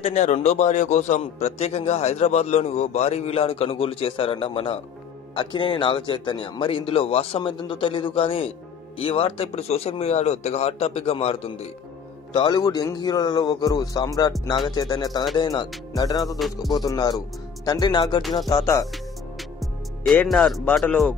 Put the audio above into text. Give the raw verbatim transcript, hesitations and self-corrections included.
చైతన్య రెండో భార్య కోసం ప్రత్యేకంగా హైదరాబాద్ లోని ఓ భారీ విలాను కొనుగోలు చేశారన్న మన అక్కినేని నాగ చైతన్య. మరి ఇందులో వాస్తవం ఎంతుందో తెలియదు, కానీ ఈ వార్త ఇప్పుడు సోషల్ మీడియాలో తెగ హాట్ టాపిక్ గా మారుతుంది. టాలీవుడ్ యంగ్ హీరోలలో ఒకరు సామ్రాట్ నాగ చైతన్య తనదైన నటనతో దూసుకుపోతున్నారు. తండ్రి నాగార్జున, తాత ఏఎన్ఆర్ బాటలో.